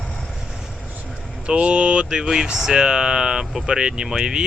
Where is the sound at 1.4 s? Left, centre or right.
Right.